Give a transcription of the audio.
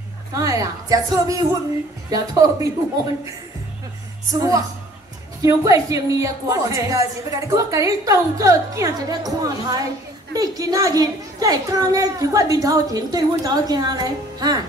啥呀？食糙米粉。食糙米粉。师傅啊，伤过生理的关系，我共你当做囝一个看待，你今仔日才会敢呢？伫我面头前对阮查某囝呢？哈？